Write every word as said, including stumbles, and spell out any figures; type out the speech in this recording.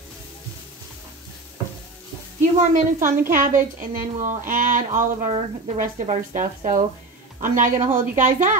A few more minutes on the cabbage, and then we'll add all of our the rest of our stuff. So I'm not gonna hold you guys up.